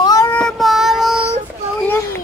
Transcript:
Water bottles.